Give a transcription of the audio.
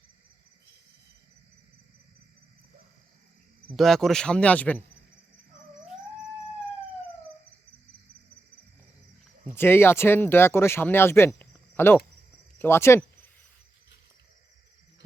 দয়া করে সামনে আসবেন। যেই আছেন দয়া করে সামনে আসবেন। হ্যালো, কেউ আছেন?